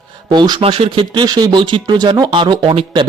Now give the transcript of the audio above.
পৌষ মাসের ক্ষেত্রে সেই বৈচিত্র্য যেন আরও অনেকটা।